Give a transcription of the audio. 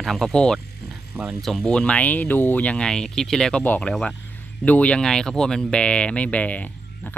ทำข้าวโพด มันสมบูรณ์ไหมดูยังไงคลิปที่แล้วก็บอกแล้วว่า ดูยังไงข้าวโพดมันแบไม่แบนะ